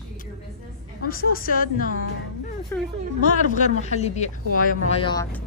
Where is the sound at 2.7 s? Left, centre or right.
Centre.